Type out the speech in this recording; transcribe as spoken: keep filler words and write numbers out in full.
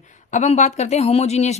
अब हम बात करते हैं होमोजीनियस।